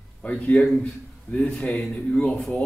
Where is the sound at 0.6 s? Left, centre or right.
Centre.